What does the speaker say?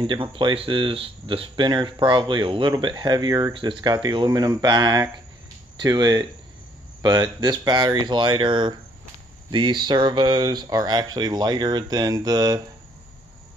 In different places. The spinner's probably a little bit heavier because it's got the aluminum back to it, but this battery's lighter. These servos are actually lighter than the